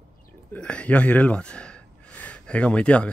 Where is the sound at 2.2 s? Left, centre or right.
Centre.